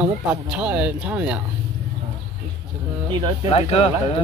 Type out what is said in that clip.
Muab pas txhob txhob yom.